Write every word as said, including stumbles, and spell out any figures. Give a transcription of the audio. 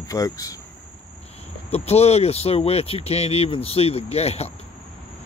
Folks, the plug is so wet you can't even see the gap.